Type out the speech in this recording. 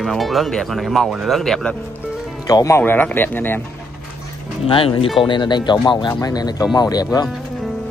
Mà một lớn đẹp này, cái màu này lớn đẹp lắm, chỗ màu là rất đẹp nha anh em. Đấy, như con này là đang chỗ màu không, mấy này là chỗ màu đẹp quá.